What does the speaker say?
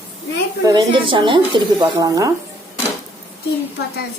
இப்போ வெந்துருச்சான்னு திருப்பி பார்க்கலாங்க. திருப்பி பார்த்தா.